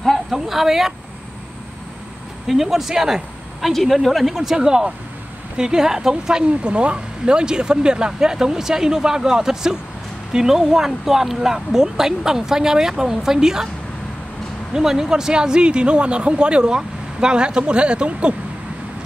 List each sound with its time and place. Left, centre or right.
0.0 s speech: centre
2.4 s a woman's voice: centre
4.6 s speech: centre
14.7 s speech: centre